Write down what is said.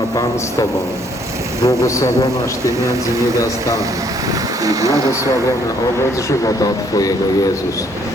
Pan z Tobą, błogosławionaś Ty między niewiastami i błogosławiony owoc żywota Twojego, Jezus.